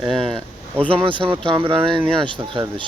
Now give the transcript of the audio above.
O zaman sen o tamirhaneyi niye açtın kardeşim?